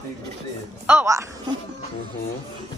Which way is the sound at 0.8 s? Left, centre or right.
Centre.